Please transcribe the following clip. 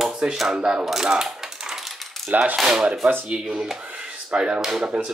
Box है शानदार वाला। लास्ट में हमारे पास ये यूनिक स्पाइडरमैन का पेंसिल।